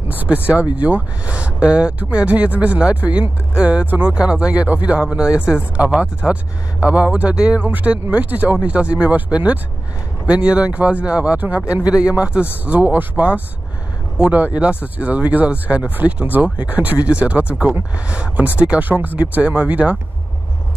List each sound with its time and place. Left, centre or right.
0.1 s speech: right